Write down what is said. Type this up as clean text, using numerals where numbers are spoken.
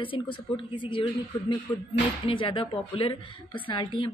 वैसे इनको सपोर्ट की किसी की ज़रूरत नहीं, खुद में इतने ज़्यादा पॉपुलर पर्सनालिटी हैं।